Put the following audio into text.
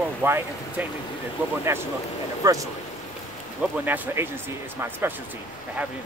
Worldwide Entertainment, the Global National Anniversary. Global National Agency is my specialty. I have it in.